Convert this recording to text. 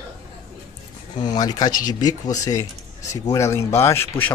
Com um alicate de bico você segura ela embaixo, puxa.